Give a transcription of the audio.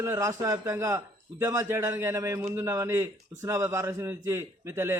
రాష్ట్ర వ్యాప్తంగా ఉద్యమాలు చేయడానికైనా మేము ముందున్నామని హుస్నాబాద్ బార్ నుంచి మీ తెలియ.